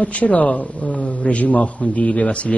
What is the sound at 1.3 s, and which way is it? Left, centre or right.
A man's voice, left.